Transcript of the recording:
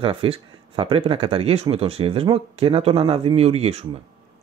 Γραφής θα πρέπει να καταργήσουμε τον σύνδεσμο και να τον αναδημιουργήσουμε.